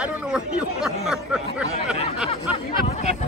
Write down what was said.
I don't know where you are.